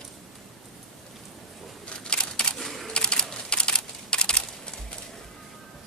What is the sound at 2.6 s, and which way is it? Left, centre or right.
Typewriter, centre.